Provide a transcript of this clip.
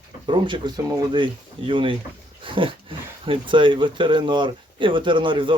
Ромчик ось молодий, юний, цей ветеринар. І ветеринарів завжди.